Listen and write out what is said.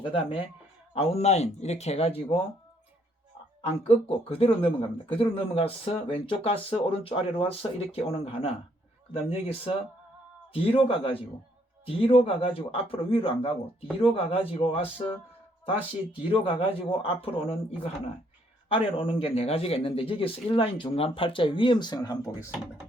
그 다음에 아웃라인 이렇게 해가지고 안 꺾고 그대로 넘어갑니다. 그대로 넘어가서 왼쪽 가서 오른쪽 아래로 와서 이렇게 오는 거 하나. 그 다음 여기서 뒤로 가가지고 앞으로 위로 안 가고 뒤로 가가지고 와서 다시 뒤로 가가지고 앞으로 오는 이거 하나. 아래로 오는 게 네 가지가 있는데 여기서 1라인 중간 팔자의 위험성을 한번 보겠습니다.